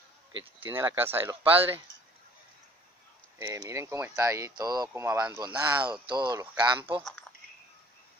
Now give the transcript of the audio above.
Que tiene la casa de los padres. Miren cómo está ahí, todo como abandonado, todos los campos.